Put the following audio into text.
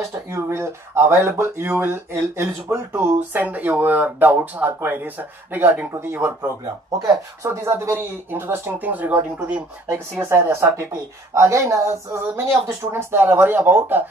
You will available, you will eligible to send your doubts or queries regarding to the your program. Okay, so these are the very interesting things regarding to the like CSIR SRTP. Again, many of the students, they are worried about.